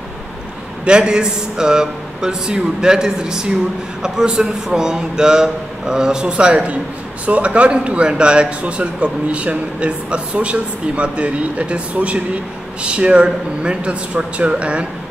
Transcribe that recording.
That is pursued, that is received a person from the society. So according to Van Dijk, social cognition is a social schema theory. It is socially shared mental structure and